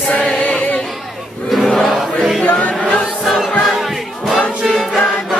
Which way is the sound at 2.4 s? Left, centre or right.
Left.